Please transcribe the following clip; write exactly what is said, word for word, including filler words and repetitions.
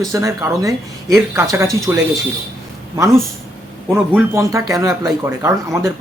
কারণে এর কাছাকাছি চলে গেছিল। মানুষ কোনো ভুল পন্থা কেন অ্যাপ্লাই করে? কারণ আমাদের।